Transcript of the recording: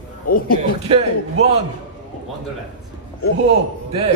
오케이, one. Wonderland. 오, 네.